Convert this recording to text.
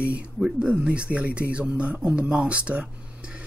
And these are the LEDs on the master.